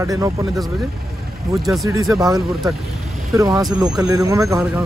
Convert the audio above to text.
9:30 9:45 बजे, वो जसीडीह से भागलपुर तक, फिर वहाँ से लोकल ले लूँगा मैं कहलगाँव।